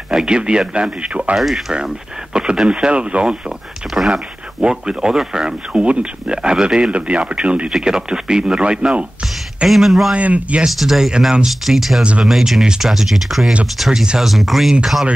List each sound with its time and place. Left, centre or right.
0.1 s speech: centre
1.3 s speech: centre
3.9 s speech: centre
7.7 s speech: centre
9.7 s speech: centre
10.1 s speech: right
10.6 s speech: centre
12.0 s speech: centre
12.3 s speech: centre